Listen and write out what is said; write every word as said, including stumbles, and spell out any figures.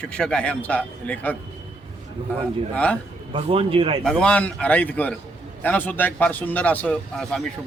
शिक्षक आहे आमचा लेखक हा? भगवानजी राईतकर. भगवान राईतकर, त्यांना सुद्धा एक फार सुंदर असं अ, स्वामी.